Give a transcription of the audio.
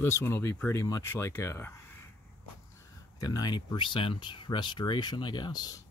This one will be pretty much like a 90% restoration, I guess.